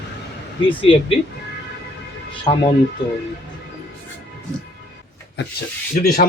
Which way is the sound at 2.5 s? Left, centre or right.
Centre.